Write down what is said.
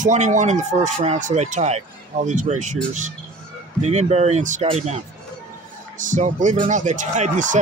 21 in the first round, so they tied all these great shooters. Damian Barry and Scotty Bamford. So believe it or not, they tied in the second.